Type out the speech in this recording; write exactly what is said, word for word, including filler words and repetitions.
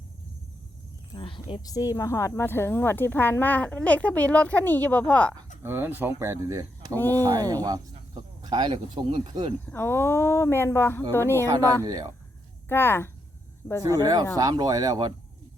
เอฟซีมาหอดมาถึงงวดที่ผ่านมาเลขทะเบียนรถคันนี้อยู่บ่พ่อ เออสองแปดนี่เด้เขาบ่ขายยังว่าเขาขายแล้วก็ส่งเงินคืน โอ้แมนบ่ เออ ตัวนี้แมันบ่ ขายได้นี่แหล้ว ค่ะเบิ่ง ซื้อแล้ว เอาเด้อพี่น้อง สามร้อยแล้วพอ